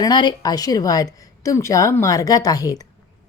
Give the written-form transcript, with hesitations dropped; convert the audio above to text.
करणारे आशीर्वाद तुमच्या मार्गात आहेत.